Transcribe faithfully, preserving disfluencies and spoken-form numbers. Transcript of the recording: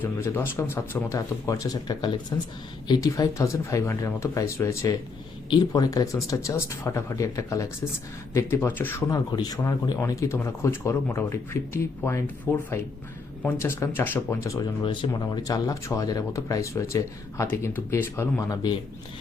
ওজন রয়েছে দশ গ্রাম সাতশোর মতো। এত গর্জাস একটা collections eighty five thousand five হান্ড্রেডের মতো প্রাইস রয়েছে। এরপরে কালেকশনসটা জাস্ট ফাটাফাটি একটা কালেকশনস দেখতে পাচ্ছ, সোনার ঘড়ি। সোনার ঘড়ি অনেকেই তোমরা খোঁজ করো। মোটামুটি fifty point four five, পঞ্চাশ গ্রাম চারশো পঞ্চাশ ওজন রয়েছে, মোটামুটি চার লাখ ছ হাজারের মতো প্রাইস রয়েছে। হাতে কিন্তু বেশ ভালো মানাবে।